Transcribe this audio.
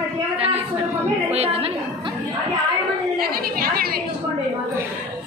పోయేద్దామా?